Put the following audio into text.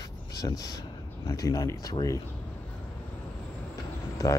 since 1993. Died.